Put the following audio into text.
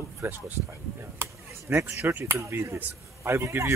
Fresco style. Next church it will be this. I will give you.